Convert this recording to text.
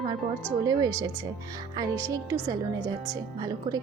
আমার বর চলেও এসেছে, আর এসে একটু স্যালুনে যাচ্ছে ভালো করে।